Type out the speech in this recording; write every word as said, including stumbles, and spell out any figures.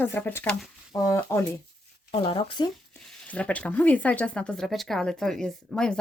Zdrapeczka Oli, Ola Roxy. Zdrapeczka, mówię cały czas na to zdrapeczka, ale to jest moim zdaniem.